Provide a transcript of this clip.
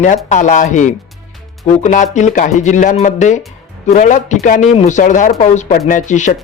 आला आहे. कोकणातील काही जिल्ह्यांमध्ये तुरळक ठिकाणी मुसळधार पाऊस पडण्याची शक्यता.